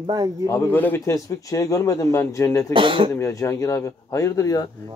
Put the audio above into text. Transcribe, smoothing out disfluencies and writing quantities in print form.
Ben 20 Abi böyle bir tespih şey görmedim ben. Cenneti görmedim ya Cihangir abi. Hayırdır ya?